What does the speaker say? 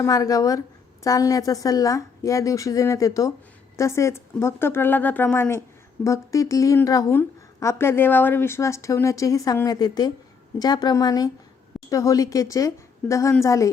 मार्गावर चालण्याचा सल्ला या दिवशी देण्यात येतो. तसेच भक्त प्रल्हादाप्रमाणे भक्तीत लीन राहून आपल्या देवावर विश्वास ठेवण्याचेही सांगण्यात येते. ज्याप्रमाणे होलिकेचे दहन झाले.